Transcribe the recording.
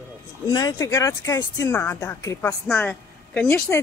Но это городская стена, да, крепостная. Конечно,